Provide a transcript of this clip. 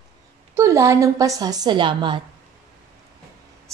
Tula ng Pasasalamat.